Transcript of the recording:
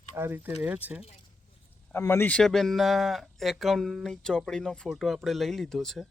આ રીતે રહે છે. આ મનીષાબેનના એકાઉન્ટની ચોપડીનો ફોટો આપણે લઈ લીધો છે.